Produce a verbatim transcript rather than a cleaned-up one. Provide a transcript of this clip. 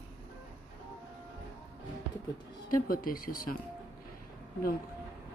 Tapoter. Tapoter, c'est ça. Donc,